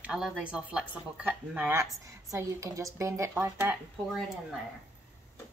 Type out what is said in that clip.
I love these little flexible cutting mats, so you can just bend it like that and pour it in there.